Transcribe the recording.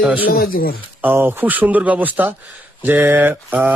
খুব সুন্দর ব্যবস্থা যে।